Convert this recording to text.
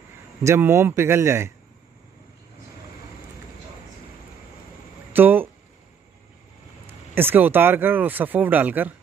जब मोम पिघल जाए तो इसके उतार कर और सफ़ूफ डालकर।